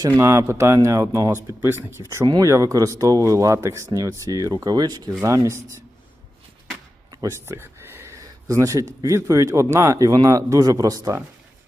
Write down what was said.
На питання одного з підписників, чому я використовую латексні оці рукавички замість ось цих. Значить, відповідь одна, і вона дуже проста.